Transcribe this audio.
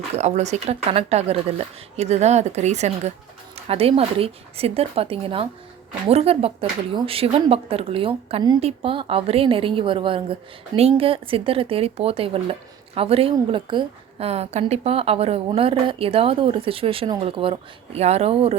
அவ்வளோ சீக்கிரம் கனெக்ட் ஆகிறது இல்லை. இதுதான் அதுக்கு ரீசனுங்க. அதே மாதிரி சித்தர் பார்த்திங்கன்னா முருகர் பக்தர்களையும் சிவன் பக்தர்களையும் கண்டிப்பாக அவரே நெருங்கி வருவாருங்க. நீங்கள் சித்தரை தேடி போக தேவையில்ல, அவரே உங்களுக்கு கண்டிப்பாக அவரை உணர்கிற ஏதாவது ஒரு சுச்சுவேஷன் உங்களுக்கு வரும். யாரோ ஒரு.